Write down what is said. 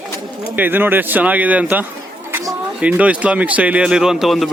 ಇದು ನೋಡಿ ಎಷ್ಟು ಚೆನ್ನಾಗಿದೆ ಅಂತ. ಇಂಡೋ ಇಸ್ಲಾಮಿಕ್ ಶೈಲಿಯಲ್ಲಿರುವಂತ ಒಂದು.